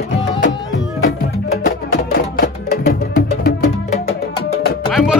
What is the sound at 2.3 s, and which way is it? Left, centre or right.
Music, left.